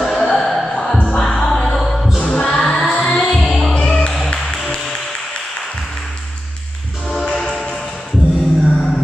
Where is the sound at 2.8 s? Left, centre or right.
Centre.